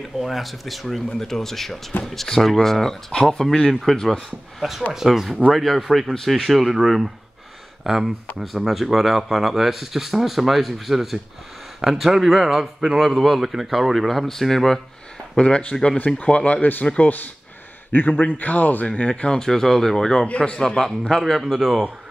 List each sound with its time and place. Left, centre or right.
0.2 s speech: centre
4.6 s a man's voice: centre
13.2 s a man's voice: centre
13.9 s speech: centre
15.3 s speech: left
17.9 s a man's voice: left
18.3 s speech: left
18.9 s speech: left
19.4 s speech: centre
20.2 s speech: left
20.6 s speech: centre